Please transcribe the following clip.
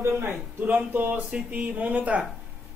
নাই, দুরন্ত, স্মৃতি, মৌনতা।